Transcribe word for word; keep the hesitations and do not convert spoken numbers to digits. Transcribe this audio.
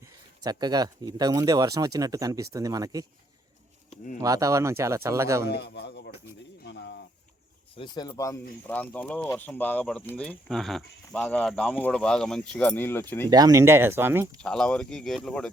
చక్కగా ఇంతకుముందే వర్షం వచ్చినట్టు కనిపిస్తుంది మనకి. వాతావరణం చాలా చల్లగా ఉంది. బాగా పడుతుంది. మన శ్రీశైల ప్రాం- ప్రాంతంలో వర్షం బాగా పడుతుంది. ఆహా. బాగా డాము కూడా బాగా మంచిగా నీళ్ళు వచ్చినాయి. డ్యామ్ నిండాయా స్వామి? చాలా వరకు గేట్లు కూడా.